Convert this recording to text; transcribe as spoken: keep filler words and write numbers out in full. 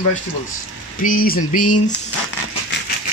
Vegetables, peas and beans.